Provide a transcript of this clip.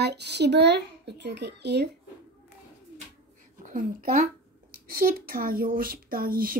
10을 이쪽에 1. 그러니까 10 더하기 50 더하기 20.